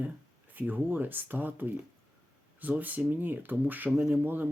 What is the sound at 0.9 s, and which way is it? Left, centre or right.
Speech, right.